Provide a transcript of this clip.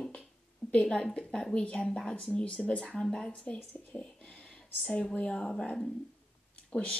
Big like weekend bags and use them as handbags basically. So we're